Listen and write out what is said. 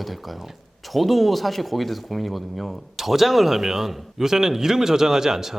될까요? 저도 사실 거기에 대해서 고민이거든요. 저장을 하면 요새는 이름을 저장하지 않잖아요.